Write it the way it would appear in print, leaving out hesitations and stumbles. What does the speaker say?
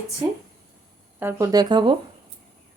তারপর দেখাবো।